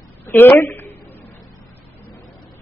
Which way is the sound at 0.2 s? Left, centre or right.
Left.